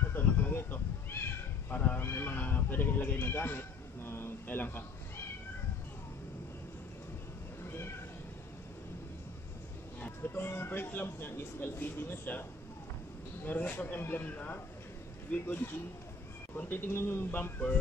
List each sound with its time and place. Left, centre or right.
0.1 s cat: left
1.7 s speech: left
2.0 s speech: left
7.6 s cat: left
10.0 s speech: left
11.8 s speech: left
13.5 s speech: left
17.3 s music: left